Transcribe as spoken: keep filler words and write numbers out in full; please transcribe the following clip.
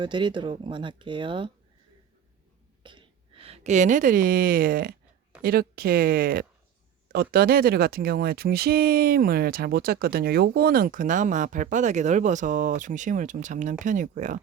보여드리도록만 할게요. 얘네들이 이렇게 어떤 애들 같은 경우에 중심을 잘 못 잡거든요. 요거는 그나마 발바닥이 넓어서 중심을 좀 잡는 편이고요.